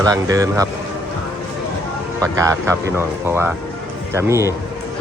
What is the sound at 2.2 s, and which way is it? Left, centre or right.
Speech, centre.